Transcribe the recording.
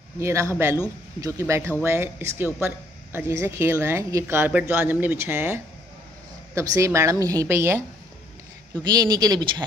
ये रहा बैलू जो कि बैठा हुआ है इसके ऊपर, अजय से खेल रहा है। ये कारपेट जो आज हमने बिछाया है तब से मैडम यहीं पे ही है, क्योंकि ये इन्हीं के लिए बिछाया है।